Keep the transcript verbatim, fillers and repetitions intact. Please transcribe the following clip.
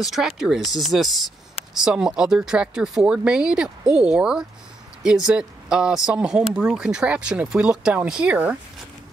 This tractor is. Is this some other tractor Ford made, or is it uh, some homebrew contraption? If we look down here,